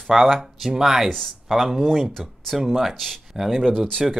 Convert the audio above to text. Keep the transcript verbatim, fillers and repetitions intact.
Fala demais, fala muito, too much. Lembra do too que